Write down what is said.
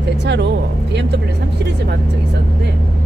대차로 BMW 3 시리즈 받은 적이 있었는데.